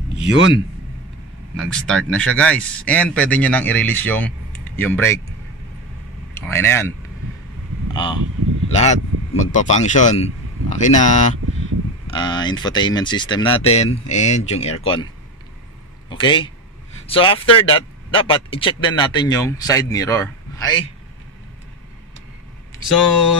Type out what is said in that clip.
Yun. Nag-start na siya, guys. And pwede nyo nang i-release yung brake. Okay na yan. Lahat magpa-function. Makina, infotainment system natin, and yung aircon. Okay? So after that, dapat i-check din natin yung side mirror. Okay? So